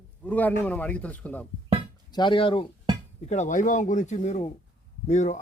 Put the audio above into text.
గురుగారిని మనం అడిగి తెలుసుకుందాం. చారి గారు, ఇక్కడ వైభవం గురించి మీరు.